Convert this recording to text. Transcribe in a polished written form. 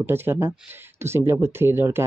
Touch करना। तो simply आपको 3 डॉट का।